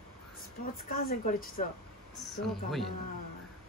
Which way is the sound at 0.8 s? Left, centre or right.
Left.